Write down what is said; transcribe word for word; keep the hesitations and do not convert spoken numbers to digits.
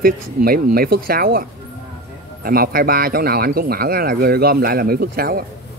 Mỹ Mỹ Phước sáu á. Tại một hai ba chỗ nào anh cũng mở á, là gom lại là Mỹ Phước sáu á.